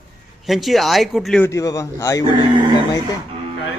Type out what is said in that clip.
ह्यांची आई कुठली होती बाबा? आई वडील काय माहिती आहे? काळी.